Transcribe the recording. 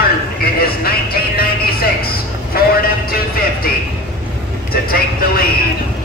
In his 1996 Ford F-250 to take the lead.